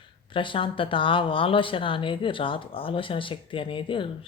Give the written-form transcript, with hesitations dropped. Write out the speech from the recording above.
ప్రశాంతత, ఆ ఆలోచన అనేది రాదు, ఆలోచన శక్తి అనేది.